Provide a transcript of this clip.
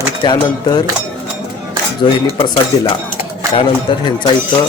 त्यानंतर जो ह्यांनी प्रसाद दिला, त्यानंतर ह्यांचा इथं.